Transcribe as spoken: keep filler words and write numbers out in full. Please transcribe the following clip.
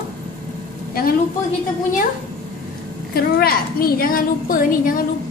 Jangan lupa kita punya crab ni, jangan lupa ni, jangan lupa.